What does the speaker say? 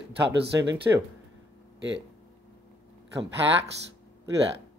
Top does the same thing too. It compacts. Look at that.